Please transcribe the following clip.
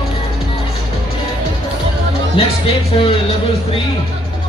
Next game for level 3.